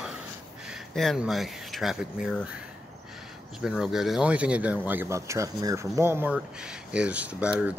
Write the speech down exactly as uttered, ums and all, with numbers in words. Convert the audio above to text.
And my traffic mirror has been real good. And the only thing I don't like about the traffic mirror from Walmart is the battery.